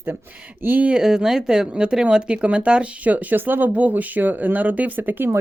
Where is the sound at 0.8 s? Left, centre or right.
Centre; by 5.3 s right.